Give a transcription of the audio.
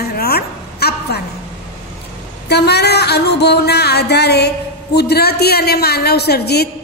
ઉદાહરણ આપવાના. તમારા અનુભવના આધારે કુદરતી અને માનવ સર્જિત.